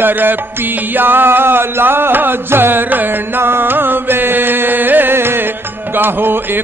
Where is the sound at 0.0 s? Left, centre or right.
Right.